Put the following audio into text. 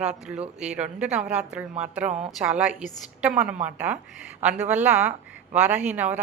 నవరాత్రులు, ఈ 2 నవరాత్రులు మాత్రం చాలా ఇష్టం అన్నమాట. అందువల్ల వారాహి.